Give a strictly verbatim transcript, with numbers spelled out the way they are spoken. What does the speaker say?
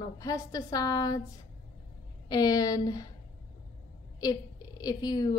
No pesticides. And if, if you